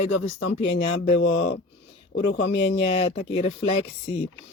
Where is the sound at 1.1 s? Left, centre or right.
Left.